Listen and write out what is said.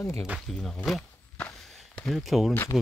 계곡길이 나오고요. 이렇게 오른쪽으로.